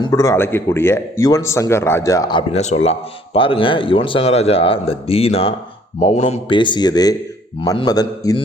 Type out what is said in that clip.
அன்புடன் அழைக்கக்கூடிய யுவன் சங்கர் ராஜா அப்படின்னு சொல்லலாம். பாருங்கள், யுவன் சங்கர் ராஜா இந்த தீனா, மௌனம் பேசியதே, மன்மதன்.